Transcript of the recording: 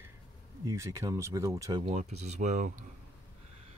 Usually comes with auto wipers as well.